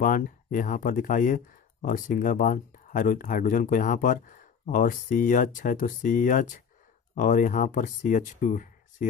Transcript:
Bond यहाँ पर दिखाइए और single bond hydrogen को यहाँ पर, और CH है तो CH और यहाँ पर CH2।